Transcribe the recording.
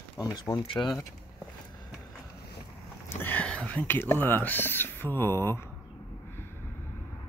On this one charge. I think it lasts for